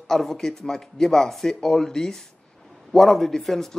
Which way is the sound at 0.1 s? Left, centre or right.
Centre.